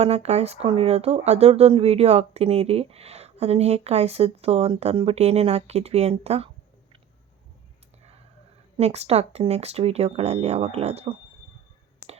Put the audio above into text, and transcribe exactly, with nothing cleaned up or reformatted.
ಕಾಯಿಸ್ಕೊಂಡಿರೋದು, ಅದರದ್ದೊಂದು video ಹಾಕ್ತೀನಿ ರೀ, ಅದನ್ನು ಹೇಗೆ ಕಾಯಿಸಿದ್ದು ಅಂತ ಅಂದ್ಬಿಟ್ಟು ಏನೇನು ಹಾಕಿದ್ವಿ ಅಂತ ನೆಕ್ಸ್ಟ್ ಹಾಕ್ತೀನಿ, ನೆಕ್ಸ್ಟ್ ವೀಡಿಯೋಗಳಲ್ಲಿ ಯಾವಾಗಲಾದರೂ.